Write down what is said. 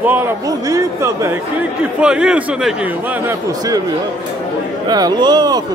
Bola bonita, velho. Que que foi isso, neguinho? Mas não é possível. É louco.